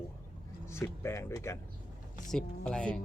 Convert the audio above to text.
10 แปลงด้วยกัน 10 แปลง